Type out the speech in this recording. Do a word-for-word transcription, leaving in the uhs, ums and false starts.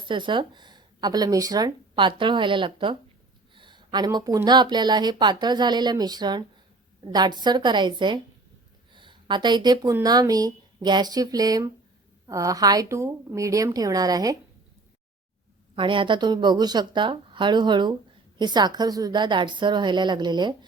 तसं आपलं मिश्रण पातळ व्हायला लागतं आणि मग पुन्हा आपल्याला हे पातळ झालेलं मिश्रण दाटसर करायचं आहे. आता इथे पुन्हा मी गॅसची flame high to medium ठेवणार आहे आणि आता तुम्ही बघू शकता, हळूहळू ही साखरसुद्धा दाटसर व्हायला लागलेली आहे.